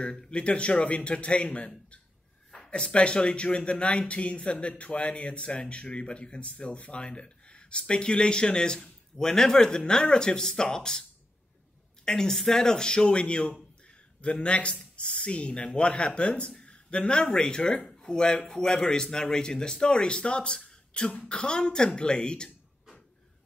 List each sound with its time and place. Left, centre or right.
0.0 s speech: left
2.7 s speech: left